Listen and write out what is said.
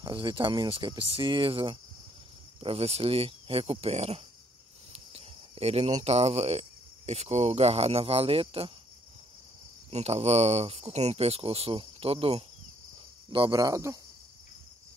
As vitaminas que ele precisa, para ver se ele recupera. Ele não tava, ele ficou agarrado na valeta, não tava, ficou com o pescoço todo dobrado.